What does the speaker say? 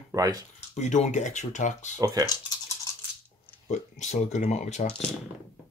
Right. But you don't get extra attacks. Okay. But still a good amount of attacks.